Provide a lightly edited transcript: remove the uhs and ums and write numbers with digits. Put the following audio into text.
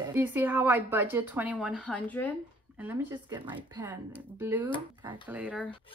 You see how I budget 2100? And let me just get my pen, blue calculator.